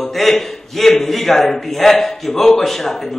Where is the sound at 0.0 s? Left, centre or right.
Centre.